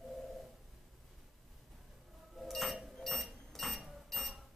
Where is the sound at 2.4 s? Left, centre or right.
Centre.